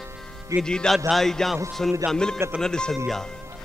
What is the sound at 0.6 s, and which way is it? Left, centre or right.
A man's voice, centre.